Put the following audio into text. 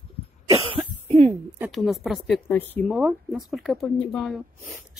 Это у нас проспект Нахимова, насколько я понимаю.